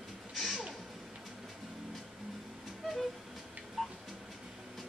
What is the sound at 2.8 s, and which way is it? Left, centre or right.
Train, centre.